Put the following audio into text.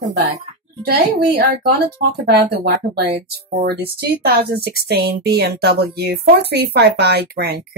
Welcome back. Today we are going to talk about the wiper blades for this 2016 BMW 435i Gran Coupe.